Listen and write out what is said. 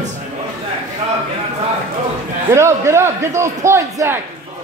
Get up, get up, get those points, Zach.